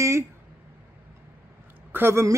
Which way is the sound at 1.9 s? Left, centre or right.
Right.